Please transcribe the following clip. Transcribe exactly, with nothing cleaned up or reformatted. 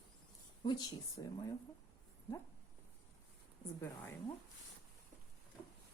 Вичісуємо його, да? Збираємо.